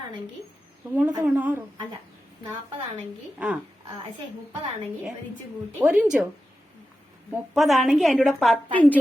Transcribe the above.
ആണെങ്കിൽ മുകളത്തെ വണ്ണം 6. അല്ല, 40 ആണെങ്കിൽ, 30 ആണെങ്കിൽ ഒരു ഇഞ്ച് കൂട്ടി. ഒരിഞ്ചോ? 30 ആണെങ്കിൽ അതിന്റെ കൂടെ 10 ഇഞ്ച്.